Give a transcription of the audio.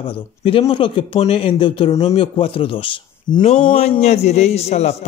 Miremos lo que pone en Deuteronomio 4:2. No añadiréis a la